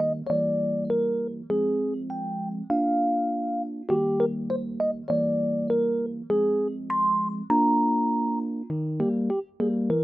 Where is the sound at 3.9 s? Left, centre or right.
Centre.